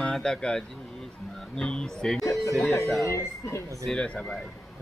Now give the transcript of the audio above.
Mata kajis mangising. Serius ah. Serius ah, bye.